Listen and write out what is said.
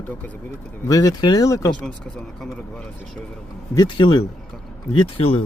Докази будете дивитися? Ви відхилили Я ж вам сказав на камеру два рази, що я зробив. Відхилили. Так. Відхилили.